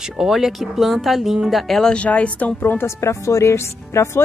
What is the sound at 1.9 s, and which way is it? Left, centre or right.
Speech, left.